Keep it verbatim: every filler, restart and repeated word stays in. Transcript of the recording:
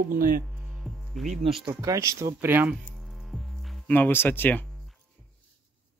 Видно, что качество прям на высоте.